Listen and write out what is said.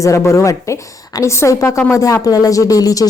जरा बरं वाटते. आणि स्वयंपाकामध्ये आपल्याला जे डेलीचे